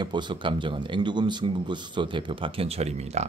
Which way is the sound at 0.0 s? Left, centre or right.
Centre.